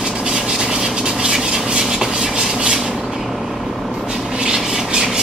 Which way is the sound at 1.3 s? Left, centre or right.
Centre.